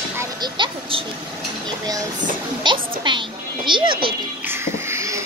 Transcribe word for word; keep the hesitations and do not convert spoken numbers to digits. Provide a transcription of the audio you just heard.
আর এটা হচ্ছে বেস্ট ପାଇଁ রিও বেবি।